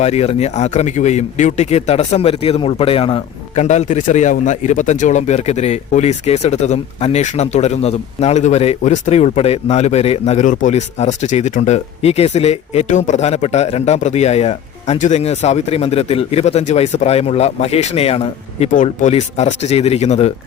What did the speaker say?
വാരിയെറിഞ്ഞ് ആക്രമിക്കുകയും ഡ്യൂട്ടിക്ക് തടസ്സം വരുത്തിയതും ഉൾപ്പെടെയാണ് കണ്ടാൽ തിരിച്ചറിയാവുന്ന 25ഓളം പേർക്കെതിരെ പോലീസ് കേസെടുത്തതും അന്വേഷണം തുടരുന്നതും. നാളിതുവരെ ഒരു സ്ത്രീ ഉൾപ്പെടെ 4 പേരെ നഗരൂർ പോലീസ് അറസ്റ്റ് ചെയ്തിട്ടുണ്ട്. ഈ കേസിലെ ഏറ്റവും പ്രധാനപ്പെട്ട രണ്ടാം പ്രതിയായ അഞ്ചുതെങ്ങ് സാവിത്രി മന്ദിരത്തിൽ 25 വയസ്സ് പ്രായമുള്ള മഹേഷിനെയാണ് ഇപ്പോൾ പോലീസ് അറസ്റ്റ് ചെയ്തിരിക്കുന്നത്.